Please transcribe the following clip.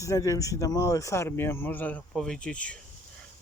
Znajdujemy się na małej farmie, można tak powiedzieć.